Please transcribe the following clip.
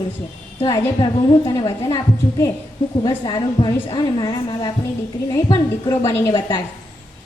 છે. તો આજે પ્રભુ, હું તને વચન આપું છું કે હું ખૂબ જ સારું ભણીશ અને મારા મા બાપની દીકરી નહીં પણ દીકરો બનીને બતાવીશ.